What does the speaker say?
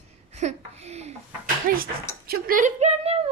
Ay, çok garip görünüyor.